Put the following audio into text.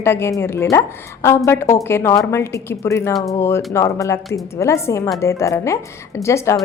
ಏನಿರಲಿಲ್ಲ, but okay, normal tikki Puri ನಾವು ನಾರ್ಮಲಾಗಿ ತಿಂತೀವಲ್ಲ, same ಅದೇ ಥರನೇ. ಜಸ್ಟ್.